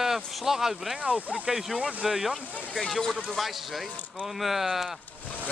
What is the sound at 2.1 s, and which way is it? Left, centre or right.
Speech, centre.